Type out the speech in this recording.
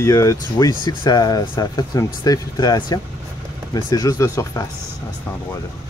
Tu vois ici que ça a fait une petite infiltration, mais c'est juste de surface à cet endroit-là.